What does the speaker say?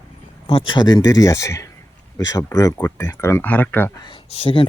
5-6 দিন দেরি আছে ওইসব প্রয়োগ করতে, কারণ আর একটা সেকেন্ড।